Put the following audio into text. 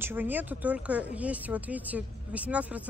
Ничего нету, только есть, вот видите, 18%